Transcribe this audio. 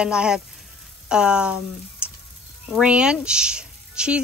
And I have ranch, cheesy.